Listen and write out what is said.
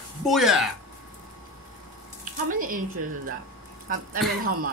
Booyah! How many inches is that? I mean, how much?